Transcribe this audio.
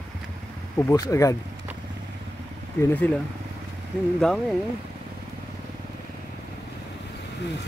Ubos agad. Yun na sila. Yun, ang dami eh.